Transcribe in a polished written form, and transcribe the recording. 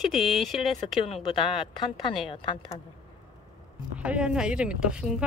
확실히 실내에서 키우는 것보다 탄탄해요. 탄탄해. 하려나 이름이 또 순간.